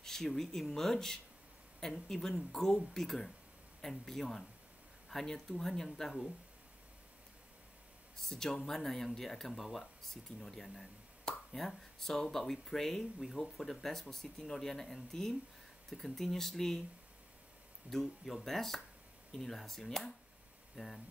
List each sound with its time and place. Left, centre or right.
0.0 s speech: centre
0.9 s speech: centre
8.2 s speech: centre
17.8 s speech: centre